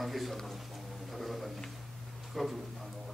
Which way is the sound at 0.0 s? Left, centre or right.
Centre.